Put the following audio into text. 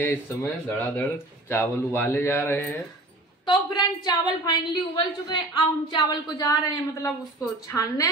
इस समय धड़ाधड़ चावल उबाले जा रहे हैं। तो फ्रेंड चावल फाइनली उबल चुके हैं। अब हम चावल को जा रहे हैं मतलब उसको छानने।